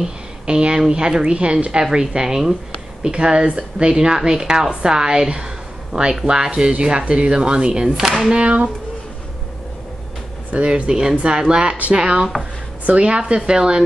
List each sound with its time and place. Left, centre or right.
0.5 s a woman's voice: right
8.0 s speech: centre
8.3 s a woman's voice: right
10.5 s speech: right
10.9 s a woman's voice: centre